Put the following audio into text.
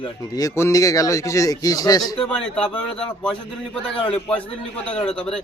দিয়ে কোন দিকে গেল কিছু কি শেষ? দেখতে পাইনি। তারপরে তারা পয়সা দিলনি কোথায় গেল, পয়সা দিলনি কোথায় গেল, তারপরে।